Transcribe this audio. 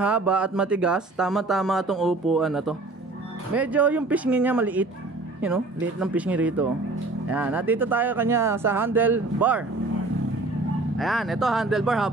Haba at matigas, tama-tama itong upuan na to. Medyo yung pisngi niya maliit. You know, liit ng pisngi rito. Ayan, at dito tayo kanya sa handlebar. Ayan, ito handlebar.